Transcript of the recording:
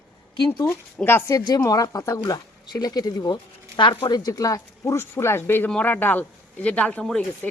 কিন্তু গাছের যে মরা পাতাগুলা সেগুলা কেটে দিব। তারপরে যেগুলা পুরুষ ফুল আসবে, এই যে মরা ডাল, এই যে ডালটা মরে গেছে।